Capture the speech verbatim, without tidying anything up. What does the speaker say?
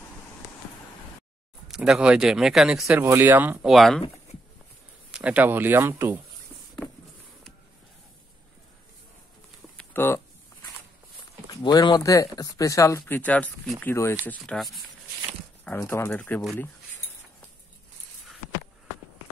দেখো এই যে মেকানিক্সের ভলিউম ওয়ান, এটা ভলিউম টু। তো বইয়ের মধ্যে স্পেশাল ফিচার্স কি কি রয়েছে সেটা আমি তোমাদেরকে বলি।